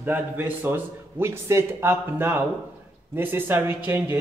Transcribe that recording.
Blood vessels, which set up now necessary changes.